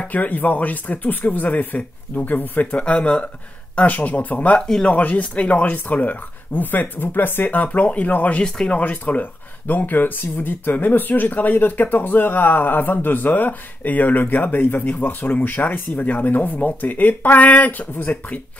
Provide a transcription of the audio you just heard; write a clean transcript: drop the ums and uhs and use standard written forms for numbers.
Qu'il va enregistrer tout ce que vous avez fait. Donc vous faites un changement de format, il l'enregistre et il enregistre l'heure. Vous placez un plan, il l'enregistre et il enregistre l'heure. Donc si vous dites mais monsieur, j'ai travaillé de 14h à 22h, et le gars, ben, il va venir voir sur le mouchard ici, il va dire ah mais non, vous mentez, et pank, vous êtes pris.